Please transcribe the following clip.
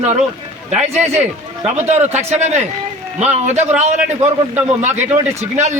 దయచేసి ప్రభుత్వం తక్షణమే మా వద్దకు రావాలని కోరుకుంటున్నాము. మాకు ఎటువంటి సిగ్నల్.